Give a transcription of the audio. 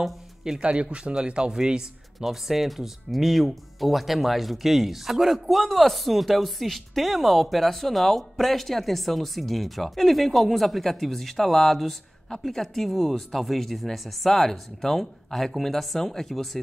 Ele estaria custando ali talvez 900, 1000 ou até mais do que isso. Agora, quando o assunto é o sistema operacional, prestem atenção no seguinte, ó. Ele vem com alguns aplicativos instalados, aplicativos talvez desnecessários, então a recomendação é que você